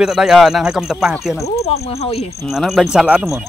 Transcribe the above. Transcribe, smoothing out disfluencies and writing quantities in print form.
វាទៅដៃហ្នឹងហើយកុំទៅប៉ះទៀតហ្នឹង អូបងមើលហើយ អាហ្នឹងដេញសត្វល្អិតហ្មង។